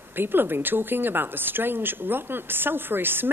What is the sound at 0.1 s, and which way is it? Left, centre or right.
Speech, right.